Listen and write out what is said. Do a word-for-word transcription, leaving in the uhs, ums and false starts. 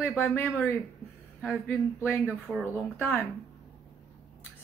By memory, I've been playing them for a long time.